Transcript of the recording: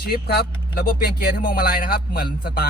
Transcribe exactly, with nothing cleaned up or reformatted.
Shift ครับ ระบบเปลี่ยนเกียร์ที่พวงมาลัยนะครับ เหมือนสไต